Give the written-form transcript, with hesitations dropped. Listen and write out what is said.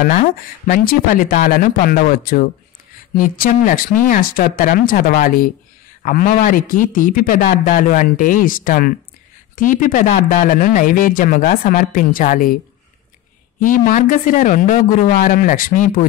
మంచి ఫలితాలను పొందవచ్చు. నిత్యం లక్ష్మీ అష్టోత్తరం చదవాలి. అమ్మవారికి తీపి పదార్థాలు అంటే ఇష్టం. తీపి పదార్థాలను నైవేద్యముగా సమర్పించాలి. ఈ మార్గశిర రెండో గురువారం లక్ష్మీ పూజ.